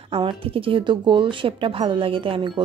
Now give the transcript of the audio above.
আমার থেকে যেহেতু গোল শেপটা ভালো লাগে তাই আমি গোল।